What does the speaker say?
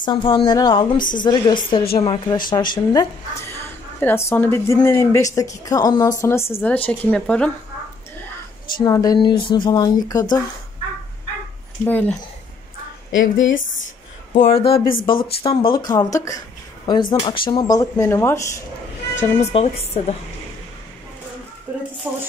Falan neler aldım sizlere göstereceğim arkadaşlar şimdi. Biraz sonra bir dinleneyim 5 dakika. Ondan sonra sizlere çekim yaparım. Çınar da elini yüzünü falan yıkadı. Böyle. Evdeyiz. Bu arada biz balıkçıdan balık aldık. O yüzden akşama balık menü var. Canımız balık istedi. Gratis.